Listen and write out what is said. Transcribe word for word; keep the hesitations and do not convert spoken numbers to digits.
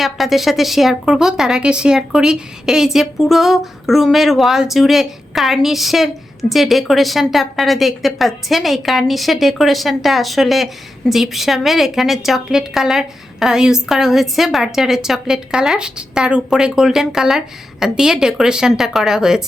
আপনাদের সাথে শেয়ার করব। তার আগে শেয়ার করি, এই যে পুরো রুমের ওয়াল জুড়ে কার্নিশের যে ডেকোরেশনটা আপনারা দেখতে পাচ্ছেন, এই কার্নিশের ডেকোরেশনটা আসলে জিপসামের। এখানে chocolate colour use করা হয়েছে, বার্জারের চকলেট কালার, তার উপরে গোল্ডেন কালার দিয়ে ডেকোরেশনটা করা হয়েছে।